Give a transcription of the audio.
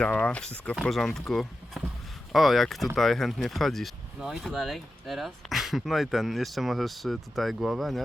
Działa, wszystko w porządku. O, jak tutaj chętnie wchodzisz. No i co dalej? Teraz? No i ten, jeszcze możesz tutaj głowę, nie?